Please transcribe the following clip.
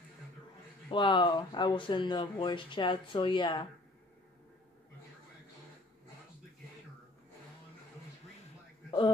Wow, I was in the voice chat, so yeah.